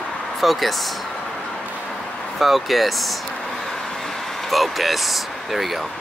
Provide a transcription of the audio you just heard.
Focus. Focus. Focus. There we go.